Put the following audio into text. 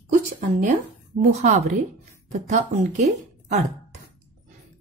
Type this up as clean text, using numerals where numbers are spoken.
कुछ अन्य मुहावरे तथा उनके अर्थ।